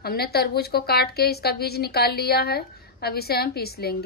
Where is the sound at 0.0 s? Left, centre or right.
Left.